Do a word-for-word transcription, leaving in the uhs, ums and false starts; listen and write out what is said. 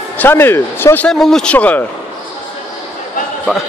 Шамил, шошлем улучшугу.